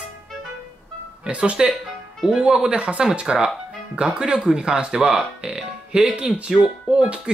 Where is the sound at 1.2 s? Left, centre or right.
Right.